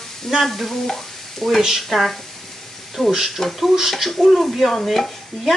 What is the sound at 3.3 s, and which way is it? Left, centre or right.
Speech, centre.